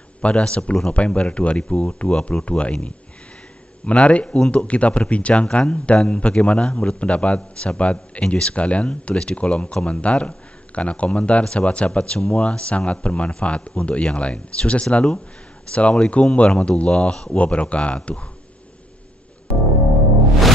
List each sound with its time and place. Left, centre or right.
0.2 s a man's voice: centre